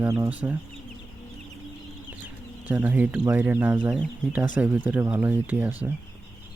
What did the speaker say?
লাগানো আছে যেন হিট বাইরে না যায়। হিট আছে ভিতরে, ভালো হিটই আছে।